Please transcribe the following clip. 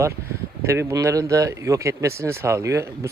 Tabii bunların da yok etmesini sağlıyor. Bu